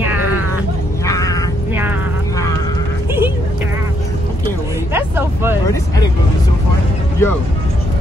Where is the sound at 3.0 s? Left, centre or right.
Centre.